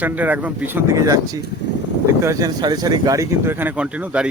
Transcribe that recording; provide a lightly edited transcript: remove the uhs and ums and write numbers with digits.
স্ট্যান্ডের একদম পিছন দিকে যাচ্ছি, দেখতে পাচ্ছেন সারি সারি গাড়ি কিন্তু এখানে কন্টিনিউ দাঁড়িয়ে।